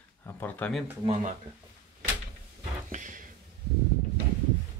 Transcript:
Апартамент в Монако.